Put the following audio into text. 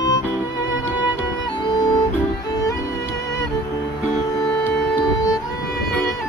(no speech)